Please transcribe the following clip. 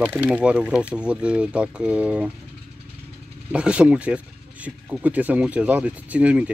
La primăvară vreau să văd dacă se mulțesc și cu câte se mulțesc, da? Deci țineți minte.